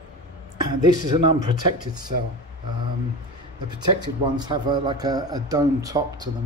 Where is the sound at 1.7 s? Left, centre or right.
Centre.